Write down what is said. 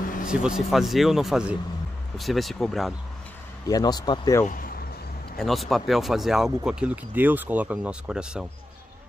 Se você fazer ou não fazer, você vai ser cobrado. E é nosso papel fazer algo com aquilo que Deus coloca no nosso coração.